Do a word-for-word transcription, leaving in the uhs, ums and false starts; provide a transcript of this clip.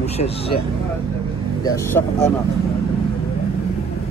مشجع لعشاق الأناقة.